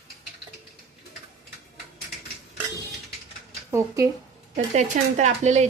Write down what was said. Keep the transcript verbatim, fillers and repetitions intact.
Okay, तर त्याच्यानंतर आपल्याला.